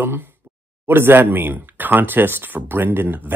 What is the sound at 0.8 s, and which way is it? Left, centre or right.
Speech, right.